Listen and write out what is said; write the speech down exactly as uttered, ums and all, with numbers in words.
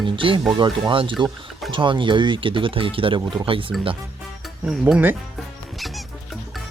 있는지 먹이 활동을 하는지도 천천히 여유 있게 느긋하게 기다려 보도록 하겠습니다. 음, 먹네?